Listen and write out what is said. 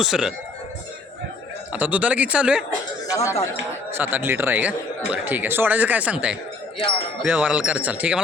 दुसरं. आता दुधाला किती चालू आहे? 7-8 लिटर आहे का? बरं, ठीक आहे. सोडायचं काय सांगताय? व्यवहाराला कर. चाल, ठीक आहे. मला.